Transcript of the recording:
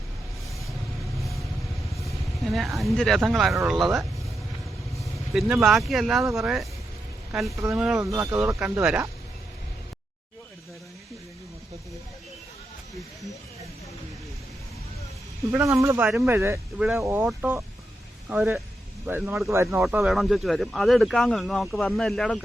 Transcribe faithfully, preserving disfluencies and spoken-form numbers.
ഇങ്ങനെ അഞ്ച് രഥങ്ങളാണ് ഉള്ളത്. പിന്നെ ബാക്കി അല്ലാതെ കുറേ കൽപ്രതിമകളുണ്ട്, നമുക്കതൂടെ കണ്ടുവരാം. ഇവിടെ നമ്മൾ വരുമ്പോൾ ഇവിടെ ഓട്ടോ അവർ നമ്മൾക്ക് വരുന്ന ഓട്ടോ വേണമെന്ന് ചോദിച്ച് വരും. അത് എടുക്കാമെന്നുണ്ട്. നമുക്ക് വന്ന് എല്ലായിടും.